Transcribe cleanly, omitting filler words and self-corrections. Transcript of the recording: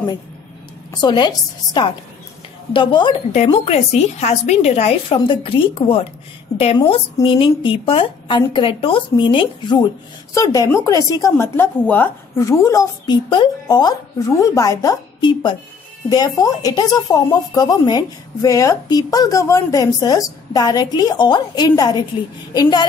So let's start. The word democracy has been derived from the Greek word demos meaning people and kratos meaning rule. So democracy का मतलब हुआ rule of people or rule by the people. Therefore, it is a form of government where people govern themselves directly or indirectly.